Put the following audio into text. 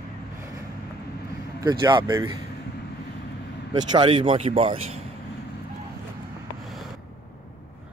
Good job, baby. Let's try these monkey bars.